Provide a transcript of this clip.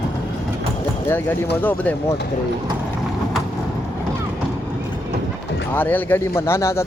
રેલગાડીમાં જો બધા મોજ કરે. આ રેલગાડીમાં નાના હતા.